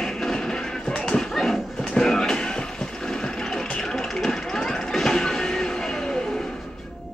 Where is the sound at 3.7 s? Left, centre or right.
Centre.